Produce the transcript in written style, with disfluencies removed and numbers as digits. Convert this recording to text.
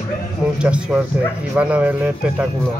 Mucha suerte y van a ver el espectáculo.